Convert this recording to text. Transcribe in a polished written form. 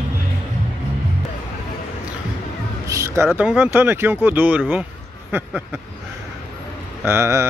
Os caras estão cantando aqui um kuduro, viu? Ah.